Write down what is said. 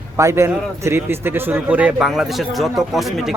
পাইবেন three piece থেকে শুরু করে বাংলাদেশের যত কসমেটিক।